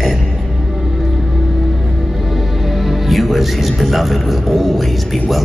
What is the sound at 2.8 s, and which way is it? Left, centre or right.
A man's voice, centre.